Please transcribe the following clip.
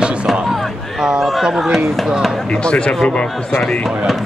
Probably I trzecia próba husarii.